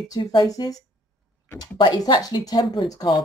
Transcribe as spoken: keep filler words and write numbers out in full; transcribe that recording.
Two Faces, but it's actually Temperance card.